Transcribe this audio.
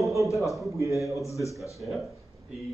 On teraz próbuje odzyskać, nie? I